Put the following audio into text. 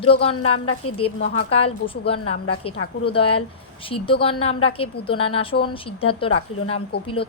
রুদ্রগণ নাম রাখে দেব মহাকাল, বসুগণ নাম রাখে ঠাকুর দয়াল, সিদ্ধগণ নাম রাখে পুতনা নাশন, সিদ্ধার্থ রাখিল নাম কপিল।